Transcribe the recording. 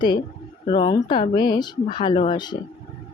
রঙটা বেশ ভালো আসে।